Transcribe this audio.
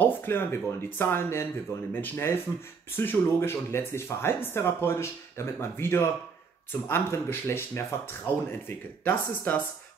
Aufklären, wir wollen die Zahlen nennen, wir wollen den Menschen helfen, psychologisch und letztlich verhaltenstherapeutisch, damit man wieder zum anderen Geschlecht mehr Vertrauen entwickelt. Das ist das,